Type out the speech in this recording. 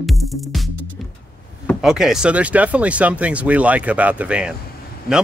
Okay, so there's definitely some things we like about the van.